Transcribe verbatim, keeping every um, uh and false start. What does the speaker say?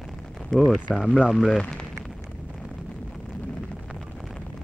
โอ้สามลำเลย